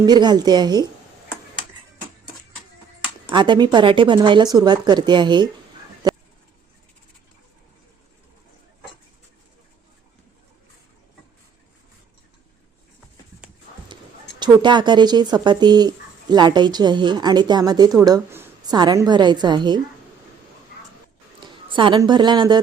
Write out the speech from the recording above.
कोथिंबीर घालते आहे. आता मी पराठे बनवायला सुरुवात करते आहे. छोट्या आकाराची चपाती लाटायची आहे आणि त्यामध्ये थोडं सारण भरायचं आहे. सारण भरल्यानंतर.